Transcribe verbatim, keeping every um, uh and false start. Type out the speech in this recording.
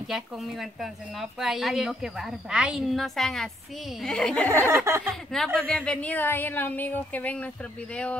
Ya es conmigo entonces, no, pues ahí. Ay, no, qué bárbaro. Ay, no sean así. No, pues bienvenidos ahí los amigos que ven nuestros videos.